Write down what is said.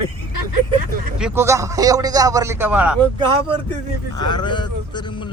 पिकू एवढी घाबरली का बाळा? मग घाबरते ती बिचारी. अरे तरी.